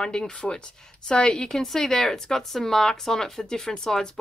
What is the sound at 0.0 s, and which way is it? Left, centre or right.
Speech, left.